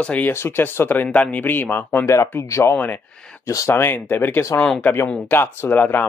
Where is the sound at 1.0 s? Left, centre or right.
Centre.